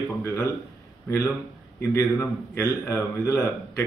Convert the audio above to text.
பங்குகள். மேலும் இன்றைய தினம் இதில்.